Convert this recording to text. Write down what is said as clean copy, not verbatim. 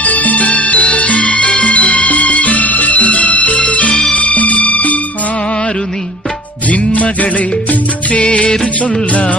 ആരു നീ ജിന്മകളെ പേരു ചൊല്ലാം.